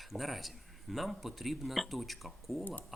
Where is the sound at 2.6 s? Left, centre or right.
Left.